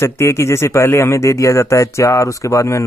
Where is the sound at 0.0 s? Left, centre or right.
Left.